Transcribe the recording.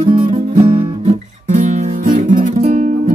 (no speech)